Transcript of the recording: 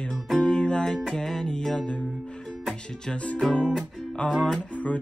It'll be like any other. We should just go on for.